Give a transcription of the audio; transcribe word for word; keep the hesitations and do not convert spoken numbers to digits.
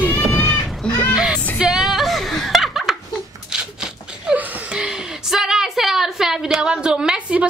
So, so guys, se la fin la vidéo. M ap di mèsi.